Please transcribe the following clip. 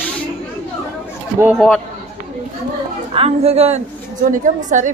बहुत। आं होगोन जनिका मुसाहारि।